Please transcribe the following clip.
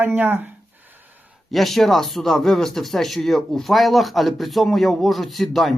Я ще раз сюди вивести все, що є у файлах, але при цьому я ввожу ці дані.